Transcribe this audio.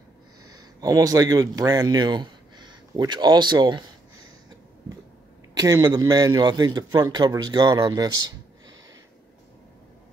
Almost like it was brand new, which also came with a manual. I think the front cover's gone on this.